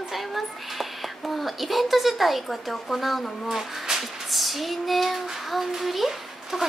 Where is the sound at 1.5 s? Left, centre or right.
Centre.